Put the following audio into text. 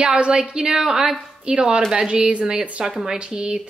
Yeah, I was like, you know, I eat a lot of veggies and they get stuck in my teeth.